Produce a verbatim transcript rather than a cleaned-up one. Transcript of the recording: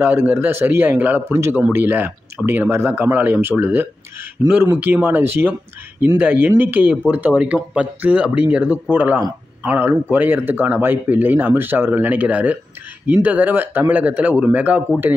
வராருங்கிறத சரியாக எங்களால் புரிஞ்சுக்க முடியல அப்படிங்கிற மாதிரி தான் கமலாலயம் சொல்லுது. இன்னொரு முக்கியமான விஷயம், இந்த எண்ணிக்கையை பொறுத்த வரைக்கும் பத்து அப்படிங்கிறது கூடலாம், ஆனாலும் குறையறதுக்கான வாய்ப்பு இல்லைன்னு அமித்ஷா அவர்கள் நினைக்கிறாரு. இந்த தடவை தமிழகத்தில் ஒரு மெகா கூட்டணி.